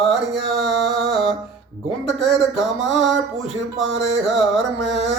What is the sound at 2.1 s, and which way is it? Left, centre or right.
Speech, centre.